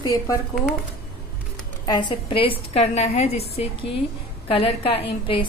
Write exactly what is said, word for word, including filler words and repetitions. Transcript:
Paper को ऐसे press करना है जिससे कि कलर का इम्प्रेशन।